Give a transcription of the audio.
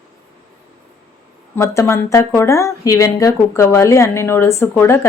మొత్తం అంతా కూడా ఈవెన్గా కుక్ అవ్వాలి. అన్ని నూడిల్స్ కూడా.